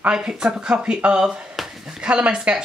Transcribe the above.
I picked up a copy of Colour My Sketch.